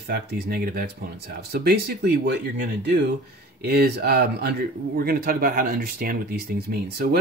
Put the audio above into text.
Effect these negative exponents have. So basically what you're going to do is we're going to talk about how to understand what these things mean. So what